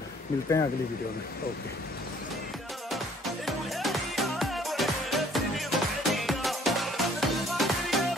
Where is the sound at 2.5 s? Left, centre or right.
Centre.